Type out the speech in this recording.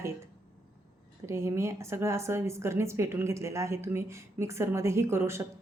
आहेत. तर हे मी सगळं असं विस्करणीच फेटून घेतलेलं आहे. तुम्ही मिक्सरमध्येही करू.